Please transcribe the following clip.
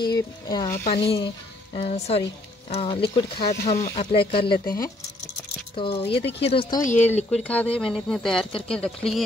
पानी sorry liquid खाद हम अप्लाई कर लेते हैं। तो ये देखिए दोस्तों, ये लिक्विड खाद है, मैंने इतने तैयार करके रख ली है।